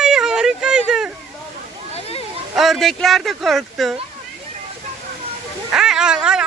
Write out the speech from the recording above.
Harikaydı. Ördekler de korktu. Ay ay ay.